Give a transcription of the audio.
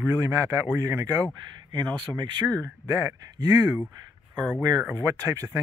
Really map out where you're going to go, and also make sure that you are aware of what types of things.